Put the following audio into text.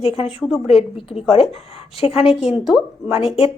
যেখানে শুধু ব্রেড বিক্রি করে, সেখানে কিন্তু মানে এর